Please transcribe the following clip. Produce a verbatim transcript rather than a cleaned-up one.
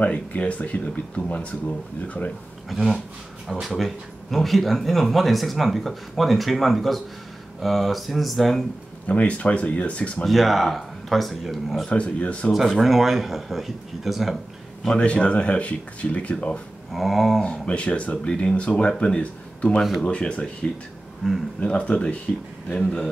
I guess the heat will be two months ago. Is it correct? I don't know. I was away. No heat, and you know, more than six months because more than three months because uh, since then. Normally it's twice a year, six months. Yeah, twice a year the most. Uh, twice a year. So, so I was wondering why her, her heat, he doesn't have. Not that she doesn't have, she she licked it off. Oh. When she has a bleeding. So what happened is two months ago she has a heat. Mm. Then after the heat, then the.